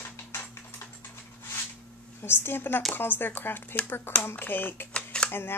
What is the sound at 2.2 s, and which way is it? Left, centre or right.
A woman's voice, left.